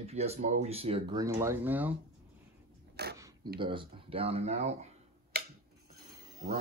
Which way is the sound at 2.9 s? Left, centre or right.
Right.